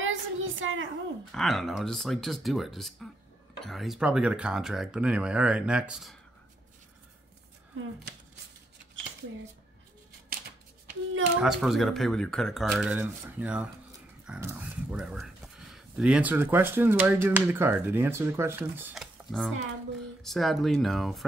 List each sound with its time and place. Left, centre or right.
0.0 s a sound: right
1.3 s speech: centre
11.3 s speech: centre